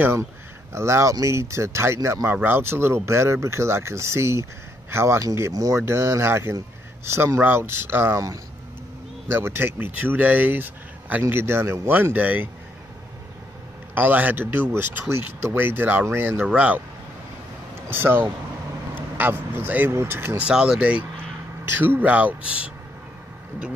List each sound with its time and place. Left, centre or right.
0.0 s speech: right
5.5 s speech: right
9.3 s speech: right
11.9 s speech: right
13.9 s speech: right
14.7 s speech: right
16.4 s speech: centre
17.8 s speech: right
20.3 s speech: centre
21.7 s speech: right